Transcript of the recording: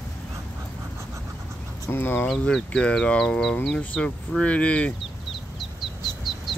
Oh, look at all of them. They're so pretty.